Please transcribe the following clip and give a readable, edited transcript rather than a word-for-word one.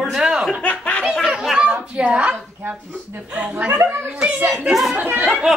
No. Jeff. The couch and sniffed all over. You were sitting.